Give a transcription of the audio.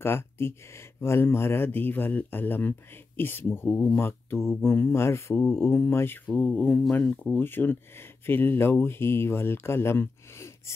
Kahti wal maradi wal alam. Ismuhu maktubun marfu'un mashfu'un mankushun fil lawhi wal qalam.